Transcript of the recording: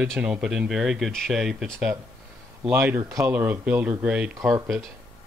Original, but in very good shape. It's that lighter color of builder grade carpet.